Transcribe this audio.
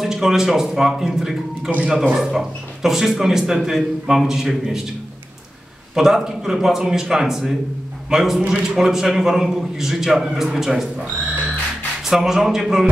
Kolesiostwa, intryg i kombinatorstwa. To wszystko niestety mamy dzisiaj w mieście. Podatki, które płacą mieszkańcy, mają służyć polepszeniu warunków ich życia i bezpieczeństwa. W samorządzie